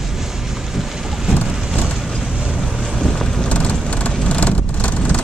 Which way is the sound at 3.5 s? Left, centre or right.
Left.